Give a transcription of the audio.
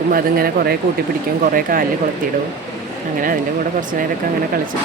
അതിങ്ങനെ കുറേ കൂട്ടിപ്പിടിക്കും, കുറേ കാലിൽ കൊളുത്തിയിടും. അങ്ങനെ അതിന്റെ കൂടെ കുറച്ച് നേരമൊക്കെ അങ്ങനെ കളിച്ചു.